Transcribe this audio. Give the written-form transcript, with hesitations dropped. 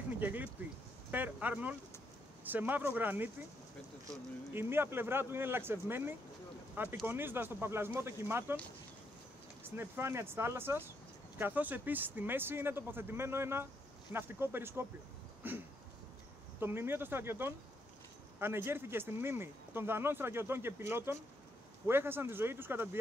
Και γλύπτη Περ Άρνολντ σε μαύρο γρανίτη. Η μία πλευρά του είναι λαξευμένη, απεικονίζοντας τον παυλασμό των κυμάτων στην επιφάνεια της θάλασσας, καθώς επίσης στη μέση είναι τοποθετημένο ένα ναυτικό περισκόπιο. Το μνημείο των στρατιωτών ανεγέρθηκε στη μνήμη των Δανών στρατιωτών και πιλότων που έχασαν τη ζωή τους κατά τη